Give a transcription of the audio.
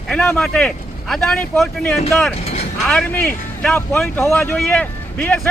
એના માટે અદાણી પોર્ટની અંદર આર્મીના પોઈન્ટ હોવા જોઈએ, બીએસએફ.